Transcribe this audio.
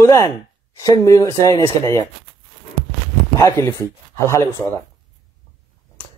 Awoodaan 5 milyan oo Israa'iil inay iska dhiciyaan. Maxaa kalifay? Hal halay u socdaan.